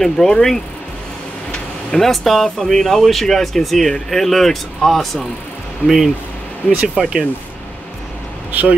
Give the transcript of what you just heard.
Embroidering. And that stuff, I mean, I wish you guys can see it. It looks awesome. I mean, let me see if I can show